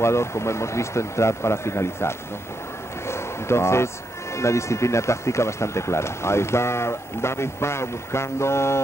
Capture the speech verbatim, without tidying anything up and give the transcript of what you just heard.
Jugador, como hemos visto, entrar para finalizar, ¿no? Entonces, ah. una disciplina táctica bastante clara. Ahí está David Paz buscando.